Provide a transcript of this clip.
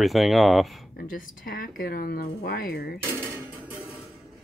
Everything off. And just tack it on the wires.